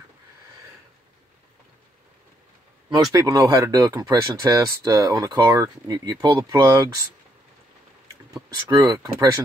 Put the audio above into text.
Most people know how to do a compression test on a car. You pull the plugs, screw a compression